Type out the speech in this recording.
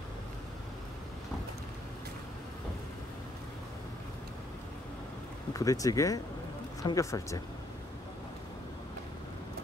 부대찌개, 삼겹살집.